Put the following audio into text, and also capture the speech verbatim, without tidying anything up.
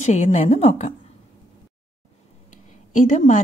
ചെയ്യുന്നതെന്ന് നോക്കാം. ഇത്.